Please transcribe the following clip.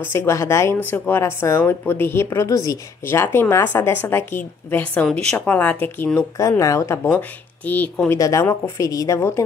Você guardar aí no seu coração e poder reproduzir. Já tem massa dessa daqui, versão de chocolate aqui no canal, tá bom? Te convido a dar uma conferida. Vou tentar.